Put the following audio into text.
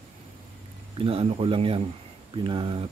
Pinaano ko lang yan.